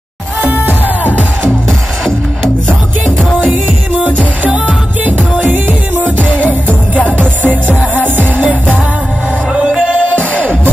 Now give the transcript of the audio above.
रोके कोई मुझे, टोके कोई मुझे, दूंगा उसे जहां से मिटा।